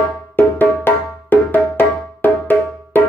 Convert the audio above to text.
(no speech)